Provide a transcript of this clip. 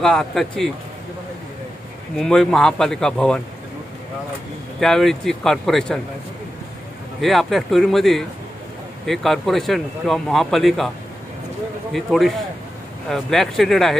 आताची मुंबई महापालिका भवन, त्यावेळीची कॉर्पोरेशन, हे आपल्या स्टोरीमध्ये हे कॉर्पोरेशन किंवा महापालिका ही थोडी ब्लॅक शेडेड आहे.